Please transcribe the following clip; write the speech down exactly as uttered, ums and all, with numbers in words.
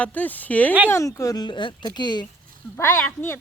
সেই গান করলো। এ, তা কি? ভাই, আপনি।